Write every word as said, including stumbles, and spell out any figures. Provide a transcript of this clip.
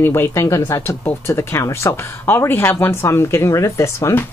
Anyway, thank goodness I took both to the counter. So I already have one, so I'm getting rid of this one.